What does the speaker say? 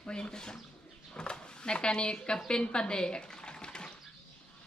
บ่เห็นจะสั่ง แล้วก็นี่ก็เป็นปลาแดก